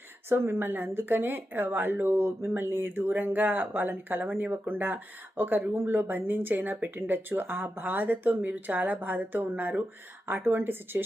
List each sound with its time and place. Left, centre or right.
0.3 s speech: right